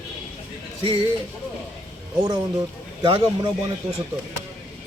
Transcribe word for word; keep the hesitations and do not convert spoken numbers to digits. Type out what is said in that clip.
C, ಅವರ ಒಂದು ತ್ಯಾಗ ಮನೋಭಾವನೆ ತೋರಿಸುತ್ತೆ.